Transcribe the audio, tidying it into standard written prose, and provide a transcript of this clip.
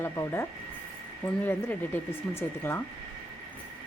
Powder 1லேருந்து 2 table spoon சேர்த்துக்கலாம்.